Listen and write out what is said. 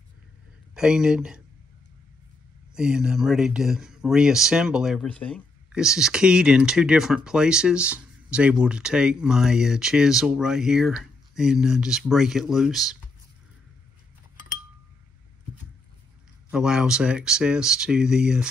Painted, and I'm ready to reassemble everything. This is keyed in two different places. I was able to take my chisel right here and just break it loose. Allows access to the